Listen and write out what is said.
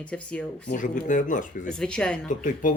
всі у всіх умовах. Може бути не одна ж фізична. Звичайно. Тобто й по